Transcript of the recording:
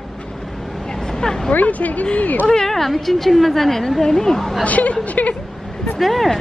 Where are you taking me? Over here, हामी चिनचिनमा जाने होइन त नि? It's there.